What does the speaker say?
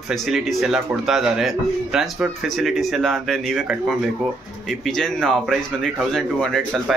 Facilities ಎಲ್ಲ ಕೊಡ್ತಾ ಇದ್ದಾರೆ. ಟ್ರಾನ್ಸ್ಪೋರ್ಟ್ ಫೆಸಿಲಿಟೀಸ್ ಎಲ್ಲ ಅಂದರೆ ನೀವೇ ಕಟ್ಕೊಳ್ಬೇಕು. ಈ ಪಿಜನ್ ಪ್ರೈಸ್ ಬಂದು 1200 ಸ್ವಲ್ಪ.